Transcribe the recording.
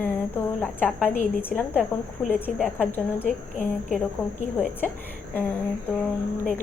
তো চাপা দিয়ে দিয়েছিলাম, তো এখন খুলেছি দেখার জন্য যে কীরকম কী হয়েছে। তো দেখলাম।